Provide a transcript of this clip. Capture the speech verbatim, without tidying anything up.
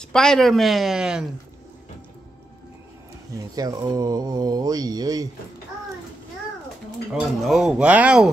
Spider-Man! Yan siya. Oh, oh, oy, oy. Oh no. Oh no, wow!